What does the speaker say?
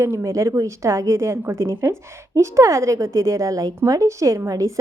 ನಿಮ್ಮೆಲ್ಲರಿಗೂ ಇಷ್ಟ ಆಗಿದೆ ಅಂದ್ಕೊಳ್ತೀನಿ ಫ್ರೆಂಡ್ಸ್. ಇಷ್ಟ ಆದರೆ ಗೊತ್ತಿದೆಯಲ್ಲ, ಲೈಕ್ ಮಾಡಿ, ಶೇರ್ ಮಾಡಿ.